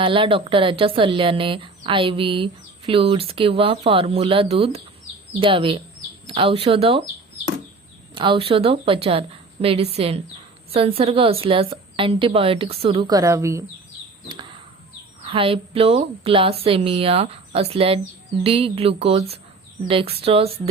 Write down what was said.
बाळाला डॉक्टरांच्या सल्ल्याने IV fluids किंवा फॉर्म्युला दूध द्यावे. औषधोपचार, मेडिसिन. संसर्ग असल्यास अँटीबायोटिक सुरू करावी. हायपोग्लायसेमिया असल्यास D glucose, dextrose.